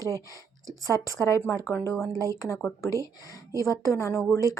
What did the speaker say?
Subscribe ಮಾಡಿಕೊಂಡು ಒಂದು ಲೈಕ್ನ ಕೊಟ್ಬಿಡಿ. ಇವತ್ತು ನಾನು ಹುರುಳಿ.